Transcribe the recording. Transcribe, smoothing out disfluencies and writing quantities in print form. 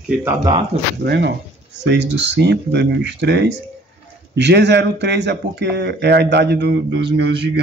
Aqui tá a data, tá vendo? 6/5/2023. G03 é porque é a idade dos meus gigantes.